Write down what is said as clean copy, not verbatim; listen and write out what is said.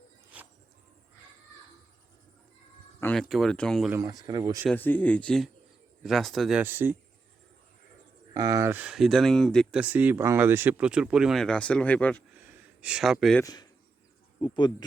আমি একেবারে জঙ্গলের মাঝখানে বসে আছি, এই যে রাস্তা দিয়ে আসছি। আর ইদানিং দেখতেছি বাংলাদেশে প্রচুর পরিমাণে রাসেল ভাইপার সাপের উপদ্রব।